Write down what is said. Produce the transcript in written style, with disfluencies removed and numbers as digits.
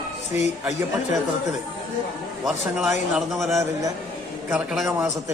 ശ്രീ അയ്യപ്പ ക്ഷേത്രത്തിൽ വർഷങ്ങളായി നടന്നു വരാറില്ല കർക്കിടക മാസത്തിൽ.